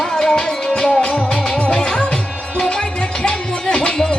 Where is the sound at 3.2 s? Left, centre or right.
Left.